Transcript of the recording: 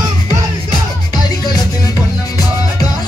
അരികളത്തിൽ Ponnamma.